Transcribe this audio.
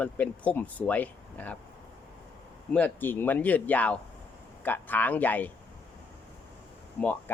มันเป็นพุ่มสวยนะครับ เมื่อกิ่งมันยืดยาว กระถางใหญ่ เหมาะ